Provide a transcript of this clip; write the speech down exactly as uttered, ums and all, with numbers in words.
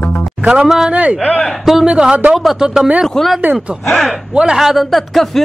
Kalamaaney, dulmiga haddau bato damiirkuna dhinto, walaxaadan dad ka.